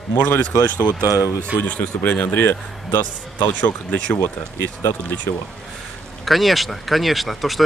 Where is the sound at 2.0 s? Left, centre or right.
Left.